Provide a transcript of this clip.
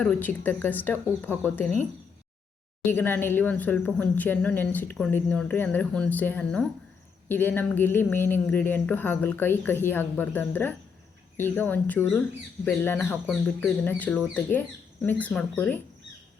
ರುಚಿಗೆ ತಕ್ಕಷ್ಟು ಉಪ್ಪು ಹಾಕೋತೀನಿ. ಈಗ ನಾನಿಲ್ಲಿ ಒಂದು ಸ್ವಲ್ಪ ಹುಣಸೆಹಣ್ಣು ನೆನೆಸಿಟ್ಕೊಂಡಿದ್ದು ನೋಡಿರಿ, ಅಂದರೆ ಹುಣಸೆ ಹಣ್ಣು. ಇದೇ ನಮಗಿಲ್ಲಿ ಮೇನ್ ಇಂಗ್ರೀಡಿಯೆಂಟು, ಹಾಗಲಕಾಯಿ ಕಹಿ ಆಗಬಾರ್ದಂದ್ರೆ. ಈಗ ಒಂಚೂರು ಬೆಲ್ಲನ ಹಾಕೊಂಡ್ಬಿಟ್ಟು ಇದನ್ನು ಚಲೋತ್ತಾಗೆ ಮಿಕ್ಸ್ ಮಾಡ್ಕೊರಿ.